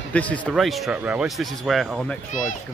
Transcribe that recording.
This is the racetrack railway, so this is where our next ride is going